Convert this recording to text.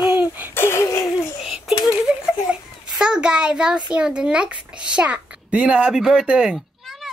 So guys, I'll see you on the next shot. Dina, happy birthday.